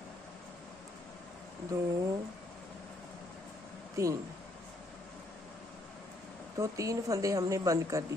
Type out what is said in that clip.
2 3, तो 3 फंदे हमने बंद कर दिए।